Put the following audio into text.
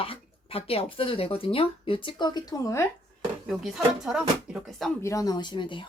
밖에 없어도 되거든요. 이 찌꺼기 통을 여기 서랍처럼 이렇게 썩 밀어 넣으시면 돼요.